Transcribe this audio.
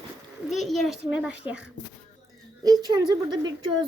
İndi yerləşdirməyə başlayaq. İlk öncə burada bir göz.